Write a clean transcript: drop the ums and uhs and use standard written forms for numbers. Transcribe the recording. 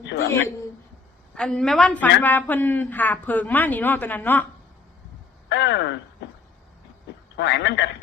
ที่เห็นอันแม่ว่านฝันว่าเพิ่นหาเพิงมานี่เนาะตอนนั้นเนาะ เออหวยมันก็